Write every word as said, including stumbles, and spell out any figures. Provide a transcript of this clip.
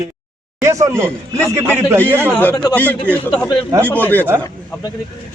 Yes or no? Please give me reply. Yes or no? আপনাকে আপনাকে দেখে নিতে হবে। কি বলতে যাচ্ছেন আপনি? আপনাকে।